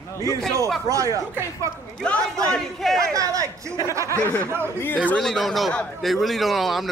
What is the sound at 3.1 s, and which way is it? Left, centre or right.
Speech, right.